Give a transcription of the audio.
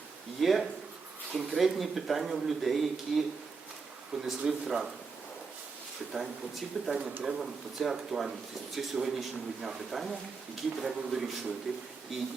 Є конкретні питання в людей, які понесли втрату. Оці питання треба, оце актуальні, це сьогоднішнього дня питання, які треба вирішувати. І